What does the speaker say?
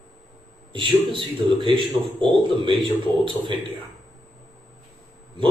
You can see the location of all the major ports of India.